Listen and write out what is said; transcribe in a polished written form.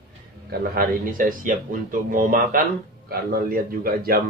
Karena hari ini saya siap untuk mau makan, karena lihat juga jam.